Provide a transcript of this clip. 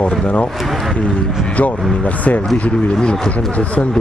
Ricordano i giorni dal 6 al 10 luglio del 1861.